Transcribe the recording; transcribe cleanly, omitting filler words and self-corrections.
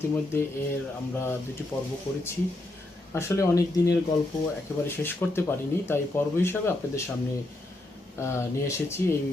ইতিমধ্যে এর আমরা দুটি পর্ব করেছি। আসলে অনেক দিনের গল্প একেবারে শেষ করতে পারিনি, তাই পর্ব হিসাবে আপনাদের সামনে নিয়ে এসেছি। এই।